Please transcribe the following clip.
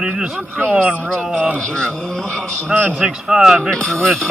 Just go on, roll on through. 965 Victor Whiskey.